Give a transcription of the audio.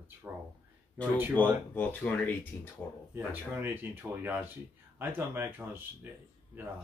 Throw. 218 total. Yeah, 218 total yards. I thought Mac Jones.